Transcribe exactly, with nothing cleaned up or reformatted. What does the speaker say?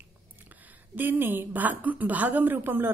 దీన్ని భాగం భాగం రూపంలో.